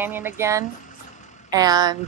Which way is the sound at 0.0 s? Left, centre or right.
Centre.